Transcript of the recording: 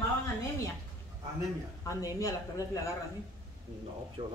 Llamaban anemia. Anemia. Anemia, las personas que le agarran así. No, yo no.